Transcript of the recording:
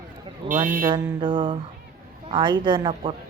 ಒಂದೊಂದು ಆಯುಧನ ಕೊಟ್ಟು.